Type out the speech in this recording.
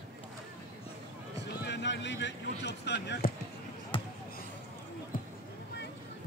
Sylvia, now leave it. Your job's done, yeah?